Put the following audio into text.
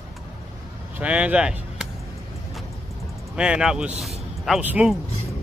Transaction. Man, that was smooth.